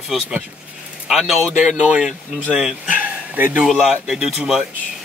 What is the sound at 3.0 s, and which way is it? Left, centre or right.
Bow-wow, right.